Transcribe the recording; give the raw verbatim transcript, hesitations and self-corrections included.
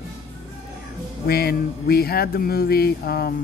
When we had the movie um,